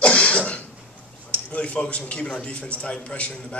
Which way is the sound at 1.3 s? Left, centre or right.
Left.